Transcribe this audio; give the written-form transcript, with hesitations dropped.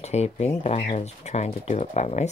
Taping, but I was trying to do it by myself.